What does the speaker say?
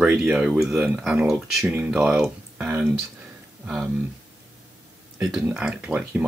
Radio with an analog tuning dial, and it didn't act like you